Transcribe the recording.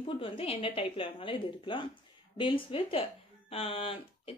Input வந்து என்ன டைப்பில் வேணாலும் இது இருக்கலாம். Deals with.